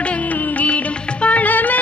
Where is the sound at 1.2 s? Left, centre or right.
Left.